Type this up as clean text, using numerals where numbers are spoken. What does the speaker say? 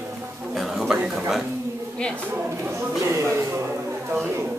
And I hope I can come back. Yes.